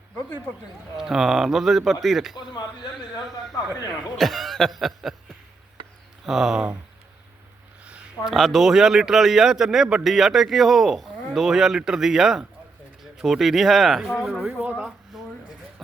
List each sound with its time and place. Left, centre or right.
0.9 s speech: centre
2.3 s a man's voice: left
4.2 s speech: centre
6.2 s speech: centre
8.2 s speech: centre
14.4 s speech: centre
15.1 s a sound: centre